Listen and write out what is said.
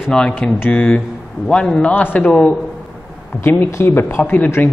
F9 can do one nice little gimmicky but popular drink.